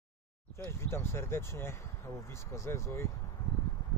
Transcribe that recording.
Cześć, witam serdecznie. Łowisko Zezuj.